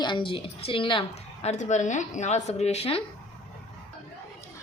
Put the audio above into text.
5. சரிங்களா? அடுத்து பாருங்கள், நாலாவது சப்டிவிஷன்.